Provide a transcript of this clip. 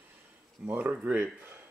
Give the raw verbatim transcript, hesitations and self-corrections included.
Motor grip.